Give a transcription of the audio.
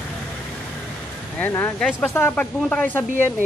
Ayan ha. Guys, basta pag pumunta kayo sa BMA,